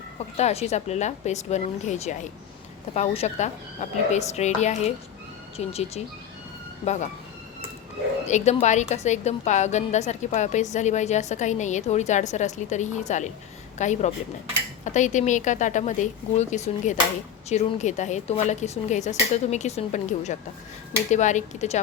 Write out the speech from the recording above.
फक्त अशीच आपल्याला पेस्ट बनवून घ्यायची आहे. तर पाहू शकता आपली पेस्ट रेडी आहे चिंचेची. बघा, एकदम बारीक असं एकदम गंधासारखी पेस्ट झाली पाहिजे असं काही नाही आहे. थोडी जाडसर असली तरीही चालेल, काही प्रॉब्लेम नाही. आता इथे मी एका ताटामध्ये गूळ किसून घेत आहे, चिरून घेत आहे. तुम्हाला किसून घ्यायचं असेल तर तुम्ही किसून पण घेऊ शकता. मी ते बारीक इथे.